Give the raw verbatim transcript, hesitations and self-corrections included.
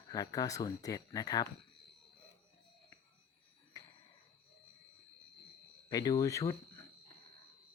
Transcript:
แล้วก็ ศูนย์เจ็ด นะครับ ไปดูชุด